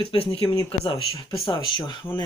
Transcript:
Підписники мені писав, що вони.